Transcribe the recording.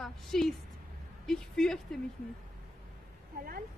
Schießt! Ich fürchte mich nicht. Herr.